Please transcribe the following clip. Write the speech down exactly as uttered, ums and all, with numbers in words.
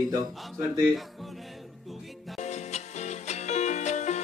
Suerte.